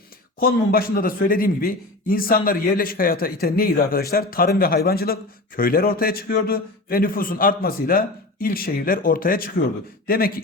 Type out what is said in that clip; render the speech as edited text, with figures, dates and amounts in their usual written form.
Konunun başında da söylediğim gibi insanları yerleşik hayata iten neydi arkadaşlar? Tarım ve hayvancılık, köyler ortaya çıkıyordu ve nüfusun artmasıyla ilk şehirler ortaya çıkıyordu. Demek ki